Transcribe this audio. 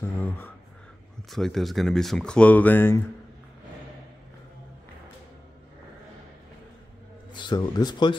So looks like there's going to be some clothing. So this place